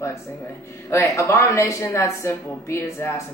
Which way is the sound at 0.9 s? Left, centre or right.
Left.